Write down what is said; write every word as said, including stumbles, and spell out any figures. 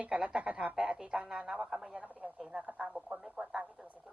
การัตตคาถาแปลอตีตังนานะวะคมยานะปฏิกังเขนะคตังบุคคลไม่ควรตามคิดถึงสิ่งที่